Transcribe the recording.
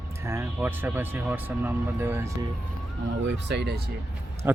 হ্যাঁ, হোয়াটসঅ্যাপ আছে, WhatsApp number দেওয়া আছে, আমার ওয়েবসাইট আছে।